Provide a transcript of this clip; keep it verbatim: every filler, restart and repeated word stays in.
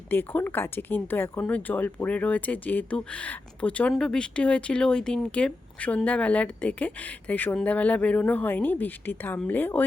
দেখুন, কাছে কিন্তু এখনও জল পড়ে রয়েছে, যেহেতু প্রচণ্ড বৃষ্টি হয়েছিল ওই দিনকে সন্ধ্যাবেলার থেকে, তাই সন্ধ্যাবেলা বেরোনো হয়নি। বৃষ্টি থামলে ওই।